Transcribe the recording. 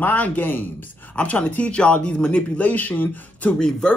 Mind games. I'm trying to teach y'all these manipulation to reverse.